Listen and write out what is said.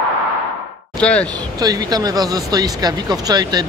Cześć! Cześć, witamy Was ze stoiska Wiko. Wczoraj tutaj